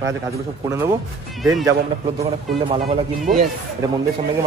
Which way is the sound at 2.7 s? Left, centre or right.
Right.